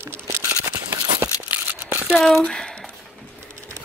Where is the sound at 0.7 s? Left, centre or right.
Right.